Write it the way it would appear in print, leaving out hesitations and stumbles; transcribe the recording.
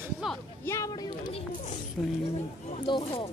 ल, यहाँबाट यो पनि। लोहो।